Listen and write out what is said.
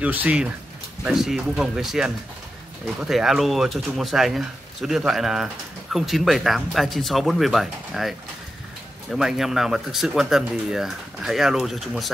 Yoshi này, Nike búp hồng cây sen này. Thì có thể alo cho Trung Bonsai nhé. Số điện thoại là 0978 396 417. Đấy. Nếu mà anh em nào mà thực sự quan tâm thì hãy alo cho Trung Bonsai.